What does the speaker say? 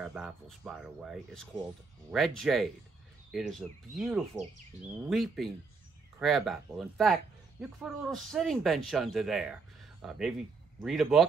Crabapples, by the way, is called Red Jade. It is a beautiful, weeping crabapple. In fact, you can put a little sitting bench under there. Maybe read a book.